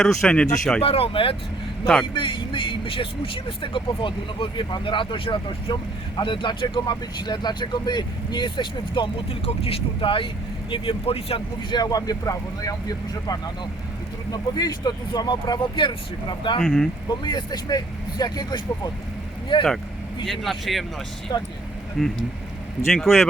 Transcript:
Taki Ruszenie dzisiaj. barometr. No Tak. i my się smucimy z tego powodu, no bo wie pan, radość radością, ale dlaczego ma być źle? Dlaczego my nie jesteśmy w domu, tylko gdzieś tutaj? Nie wiem, policjant mówi, że ja łamię prawo. No ja mówię, proszę pana, no trudno powiedzieć, to tu złamał prawo pierwszy, prawda? Mhm. Bo my jesteśmy z jakiegoś powodu. Nie, Tak. Nie dla przyjemności. Tak jest. Mhm. Dziękuję.